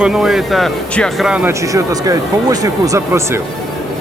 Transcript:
Пропонуєте, чи охрана, чи що, так сказати, помощнику запросив.